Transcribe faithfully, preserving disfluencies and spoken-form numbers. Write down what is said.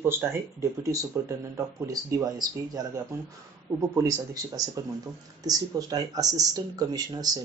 Post आहे Deputy Superintendent of Police D Y S P, ज्याला की आपण उपपोलीस अधीक्षक असे पण म्हणतो. तिसरी पोस्ट आहे असिस्टंट कमिशनर.